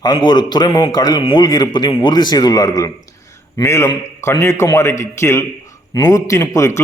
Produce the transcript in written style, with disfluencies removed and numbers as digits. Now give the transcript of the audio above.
அங்கு ஒரு துறைமுகம் கடலில் மூழ்கி இருப்பதையும் உறுதி செய்துள்ளார்கள். மேலும் கன்னியாகுமரிக்கு கீழ் 130 கிலோ.